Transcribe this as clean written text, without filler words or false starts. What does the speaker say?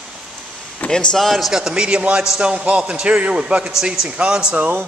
Inside, it's got the medium light stone cloth interior with bucket seats and console.